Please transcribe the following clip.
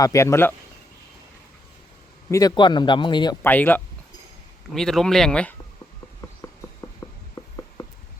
เปลี่ยนหมดแล้ว มีแต่ก้อนดำๆบางนี้เนี่ยไปอีกแล้ว มีแต่ลมแรงไหม